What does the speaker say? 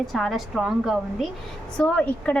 చాలా స్ట్రాంగ్గా ఉంది. సో ఇక్కడ.